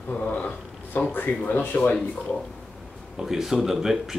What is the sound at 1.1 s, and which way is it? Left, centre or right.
Speech, left.